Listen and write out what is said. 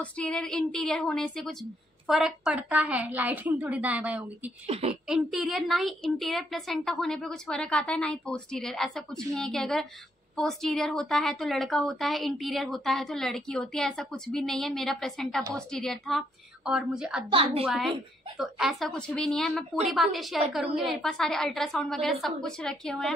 Posterior interior होने से कुछ फर्क पड़ता है। लाइटिंग थोड़ी दाएं बाएं हो गई थी। इंटीरियर ना ही इंटीरियर प्लेसेंटा होने पे कुछ फर्क आता है, ना ही पोस्टीरियर। ऐसा कुछ नहीं है कि अगर पोस्टीरियर होता है तो लड़का होता है, इंटीरियर होता है तो लड़की होती है, ऐसा कुछ भी नहीं है। मेरा प्लेसेंटा पोस्टीरियर था और मुझे अद्दू हुआ है, तो ऐसा कुछ भी नहीं है। मैं पूरी बातें शेयर करूंगी, मेरे पास सारे अल्ट्रासाउंड वगैरह सब कुछ रखे हुए हैं।